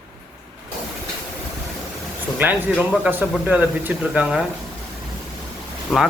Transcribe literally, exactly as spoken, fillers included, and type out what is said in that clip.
So Clancy ரொம்ப கஷ்டப்பட்டு அதை பிச்சிட்டு இருக்காங்க. நான்.